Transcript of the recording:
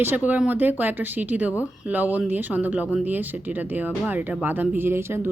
Pressure কুকারের মধ্যে কয়েকটা সিটি দেবো, লবণ দিয়ে, সন্দক লবণ দিয়ে সিটিটা দেওয়াবো। আর এটা বাদাম ভিজিয়ে রেখেছিলাম।